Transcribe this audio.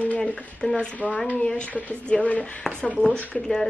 Меняли какие-то названия, что-то сделали с обложкой для